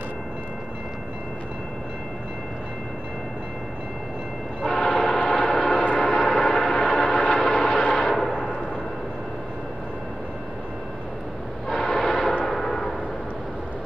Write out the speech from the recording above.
(no speech)